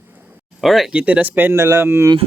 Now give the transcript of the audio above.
Alright, kita dah spend dalam